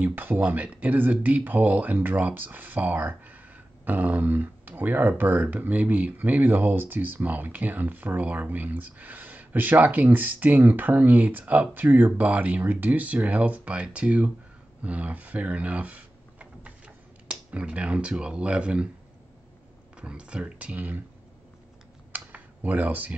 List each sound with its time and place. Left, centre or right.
0.0 s speech: right; by 18.9 s centre
20.0 s speech: centre
22.1 s computer keyboard: right